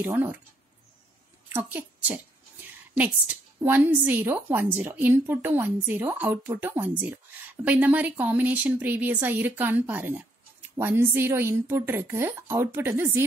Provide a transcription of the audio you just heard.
வரும். ஓகே, சரி. நெக்ஸ்ட் 1 0 1 0, இன்புட்டும் 1 0, அவுட்புட்டும் 1 0. அப்போ இந்த மாதிரி காம்பினேஷன் ப்ரீவியஸாக இருக்கான்னு பாருங்க. 1 0 இன்புட் இருக்கு, அவுட்புட் வந்து 0.